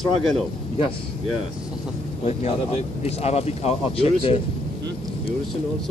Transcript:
Stroganoff. Yes. Yeah. Let me Arabic. It's Arabic. I'll check the. You Russian? You Russian also?